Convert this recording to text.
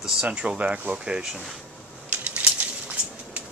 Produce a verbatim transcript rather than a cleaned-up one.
The central vac location.